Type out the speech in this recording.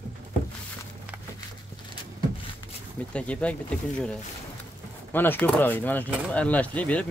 Bitta kepak, bitta kunjara. Mana shu ko'proq edi. Mana shuni aralashtirib berib.